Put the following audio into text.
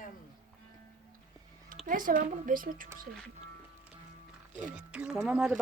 Neyse, ben bunu besme çok sevdim. Evet. Tamam, hadi.